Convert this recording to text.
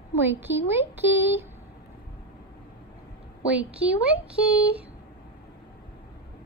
Wakey, wakey. Wakey, wakey.